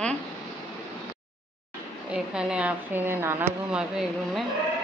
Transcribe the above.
এখানে আফরিনে নানা ঘুমাবে এই রুমে।